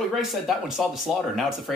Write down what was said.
Ray said that one saw the slaughter. Now it's the